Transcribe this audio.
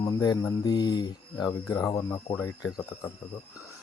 ಮುಂದೆ ನಂದಿ ವಿಗ್ರಹವನ್ನು ಕೂಡ ಇಟ್ಟಿರತಕ್ಕಂಥದ್ದು.